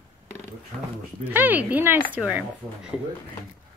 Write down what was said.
But Turner was busy Hey, be nice to her. Offer on Whitney.